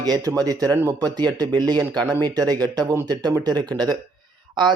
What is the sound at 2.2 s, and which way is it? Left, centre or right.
Speech, right.